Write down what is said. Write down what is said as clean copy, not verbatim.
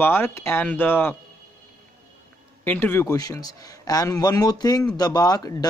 BARC and the interview questions. And one more thing, the BARC